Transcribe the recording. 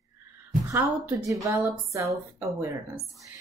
How to develop self-awareness.